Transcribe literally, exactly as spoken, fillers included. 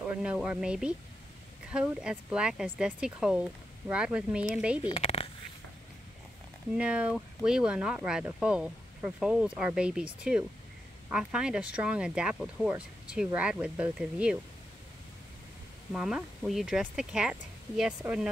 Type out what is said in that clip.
Or no or maybe. Coat as black as dusty coal, ride with me and baby. No, we will not ride the foal, for foals are babies too. I'll find a strong and dappled horse to ride with both of you. Mama, will you dress the cat? Yes or no?